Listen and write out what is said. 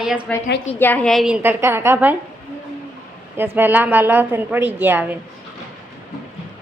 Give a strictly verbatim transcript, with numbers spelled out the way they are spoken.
યશભાઈ થાકી ગયા છે આવીને તડકાના, કા ભાઈ? યશભાઈ લાંબા લહ થઈને પડી ગયા હવે.